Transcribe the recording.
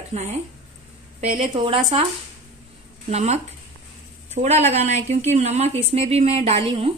रखना है। पहले थोड़ा सा नमक थोड़ा लगाना है, क्योंकि नमक इसमें भी मैं डाली हूँ।